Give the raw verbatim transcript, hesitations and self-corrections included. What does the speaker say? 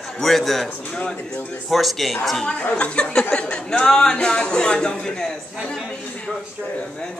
We're the Horse Gang team. No, no, come on, don't be nasty.